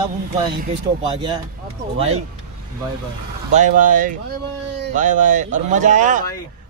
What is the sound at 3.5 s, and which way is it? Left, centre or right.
Speech, right.